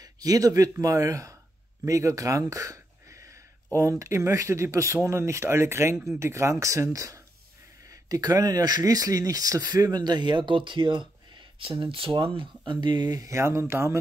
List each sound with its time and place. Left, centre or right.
0.0 s speech: right
11.8 s speech: right